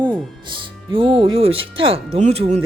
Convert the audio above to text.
요 식탁 너무 좋은데.